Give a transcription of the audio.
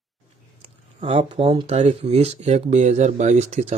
આ ફોર્મ તારીખ 20/1/2022થી ચાલુ.